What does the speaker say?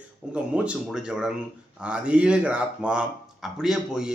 உங்கள் மூச்சு முடிஞ்சவுடன் ஆதியில் இருக்கிற ஆத்மா அப்படியே போய்.